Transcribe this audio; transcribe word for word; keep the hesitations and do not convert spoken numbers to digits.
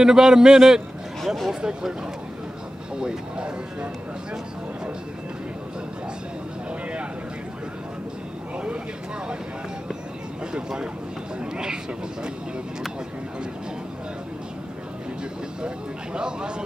In about a minute. Yep, we'll stay clear. Oh, wait. I've been by, by your house several times. It doesn't look like anybody's home. You just get back, did you?